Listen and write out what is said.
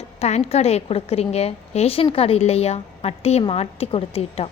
Pan கார்டை கொடுக்குறீங்க, ration card இல்லையா? அட்டையை மாற்றி கொடுத்து விட்டா.